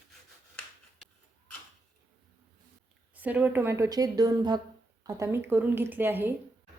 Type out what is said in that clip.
सर्व टोमॅटोचे दोन भाग आता मी करून घेतले आहे.